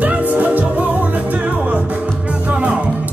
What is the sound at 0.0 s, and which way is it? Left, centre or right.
Music, right.